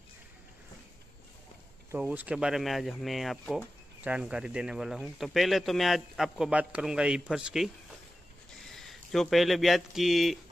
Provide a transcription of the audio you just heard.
तो उसके बारे में आज मैं आपको जानकारी देने वाला हूं। तो पहले तो मैं आज आपको बात करूंगा हीफर्स की, जो पहले ब्यात की।